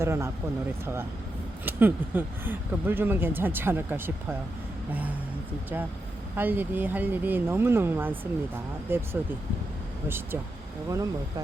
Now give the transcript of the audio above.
만들어놨고 놀이터가 그 물 주면 괜찮지 않을까 싶어요. 아, 진짜 할 일이 너무너무 많습니다. 랩소디 멋있죠? 요거는 뭘까요?